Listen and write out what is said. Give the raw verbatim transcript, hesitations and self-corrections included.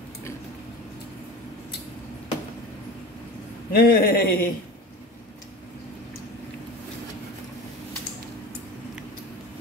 เฮ้ย